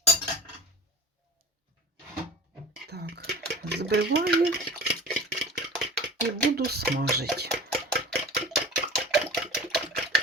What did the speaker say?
Так, збиваю і буду смажити.